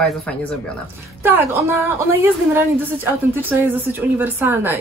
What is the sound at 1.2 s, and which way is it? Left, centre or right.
Speech, centre.